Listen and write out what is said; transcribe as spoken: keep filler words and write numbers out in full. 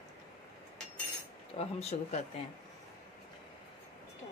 तो हम शुरू करते हैं।